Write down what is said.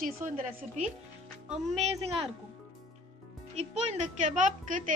சீஸும் இந்த ரெசிபி அமேசிங்காக இருக்கும். இப்போ இந்த கெபாப்க்கு.